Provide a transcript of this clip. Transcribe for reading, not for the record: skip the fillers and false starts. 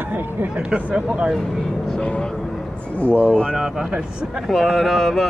So are we. So are we. Whoa. One of us. One of us.